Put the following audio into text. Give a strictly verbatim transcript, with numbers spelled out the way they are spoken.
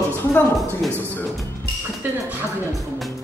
상담을 어떻게 했었어요? 그때는 다 그냥 점으로.